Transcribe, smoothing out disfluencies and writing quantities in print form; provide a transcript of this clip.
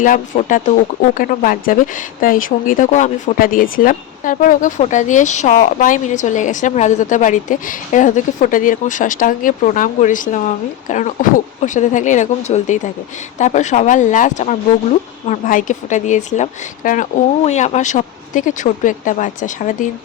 দিলাম ফোঁটা, তো ও কেন বাদ যাবে, তাই সঙ্গীতাকেও আমি ফোঁটা দিয়েছিলাম। তারপর ওকে ফোঁটা দিয়ে সবাই মিলে চলে গেছিলাম রাজুদাদা বাড়িতে। রাজুদাকে ফোঁটা দিয়ে এরকম ষষ্ঠাঙ্গে প্রণাম করেছিলাম আমি, কারণ ওর সাথে থাকলে এরকম চলতেই থাকে। তারপর সবার লাস্ট আমার বগলু, আমার ভাইকে ফোঁটা দিয়েছিলাম, কারণ ও ওই আমার সব থেকে ছোটো একটা বাচ্চা, সারাদিন।